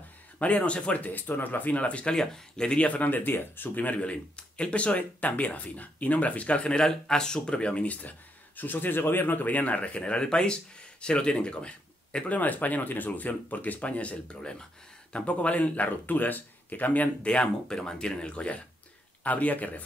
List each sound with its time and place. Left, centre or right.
0.4 s speech: left
1.0 s speech: left
1.8 s speech: left
2.1 s speech: centre
2.8 s speech: left
3.3 s speech: left
4.0 s speech: left
6.8 s speech: centre
12.3 s speech: left
15.1 s speech: left
17.3 s speech: left